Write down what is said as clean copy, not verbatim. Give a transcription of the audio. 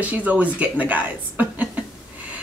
She's always getting the guys.